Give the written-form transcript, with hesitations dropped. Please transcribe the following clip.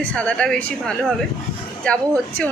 সাদাটা বেশি ভালো হবে। যাব হচ্ছে।